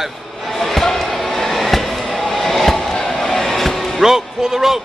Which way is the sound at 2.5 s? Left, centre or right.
Centre.